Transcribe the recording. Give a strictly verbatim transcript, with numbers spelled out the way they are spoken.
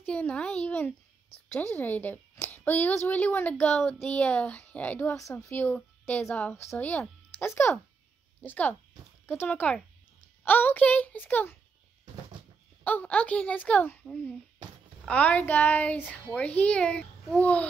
Can I even generate it? But you guys really want to go? The uh, yeah, I do have some few days off, so yeah, let's go. Let's go. Go to my car. Oh, okay, let's go. Oh, okay, let's go. Mm-hmm. All right, guys, we're here. Whoa.